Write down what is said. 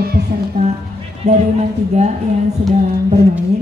Peserta dari MAN 3 yang sedang bermain.